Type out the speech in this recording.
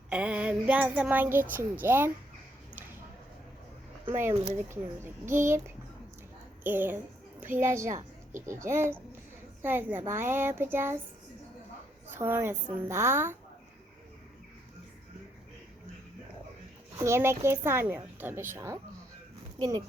Biraz zaman geçince mayomuzu, bikinimizi giyip plaja gideceğiz. Sonrasında banyo yapacağız. Sonrasında yemekleri saymıyorum tabii şu an. Günlük.